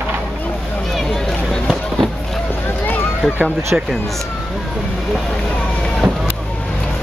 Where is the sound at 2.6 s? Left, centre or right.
Left.